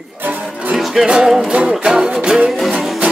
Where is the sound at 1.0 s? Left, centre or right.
Right.